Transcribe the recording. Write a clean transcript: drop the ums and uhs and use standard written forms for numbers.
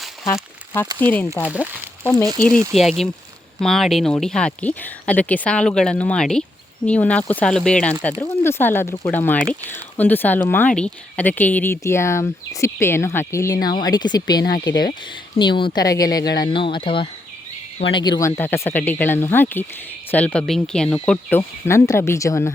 ಹಾಕ್ತೀರಿ ಅಂತಾದರೆ ಒಮ್ಮೆ ಈ ರೀತಿಯಾಗಿ ಮಾಡಿ ನೋಡಿ ಹಾಕಿ. ಅದಕ್ಕೆ ಸಾಲುಗಳನ್ನು ಮಾಡಿ. ನೀವು 4 ಸಾಲು ಬೇಡ ಅಂತಾದರೆ ಒಂದು ಸಾಲಾದರೂ ಕೂಡ ಮಾಡಿ, ಒಂದು ಸಾಲು ಮಾಡಿ ಅದಕ್ಕೆ ಈ ರೀತಿಯ ಸಿಪ್ಪೆಯನ್ನು ಹಾಕಿ. ಇಲ್ಲಿ ನಾವು ಅಡಿಕೆ ಸಿಪ್ಪೆಯನ್ನು ಹಾಕಿದ್ದೇವೆ. ನೀವು ತರಗೆಲೆಗಳನ್ನು ಅಥವಾ ಒಣಗಿರುವಂಥ ಕಸಕಡ್ಡಿಗಳನ್ನು ಹಾಕಿ ಸ್ವಲ್ಪ ಬೆಂಕಿಯನ್ನು ಕೊಟ್ಟು ನಂತರ ಬೀಜವನ್ನು.